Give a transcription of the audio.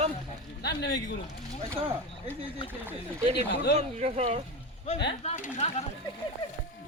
নাম নেমে কি করুম? হ্যাঁ।